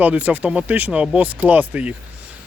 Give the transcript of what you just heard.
Складуються автоматично або скласти їх.